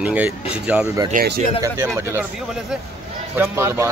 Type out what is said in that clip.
इसी जहाँ पे बैठे हैं इसे कहते हैं मजलिस। पश्तो ज़बान।